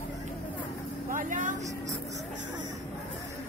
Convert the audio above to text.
Балям.